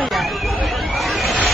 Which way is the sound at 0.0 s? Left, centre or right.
Centre.